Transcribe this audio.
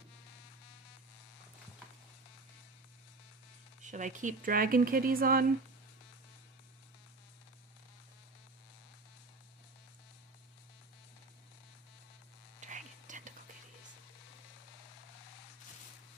Should I keep dragon kitties on? Dragon tentacle kitties.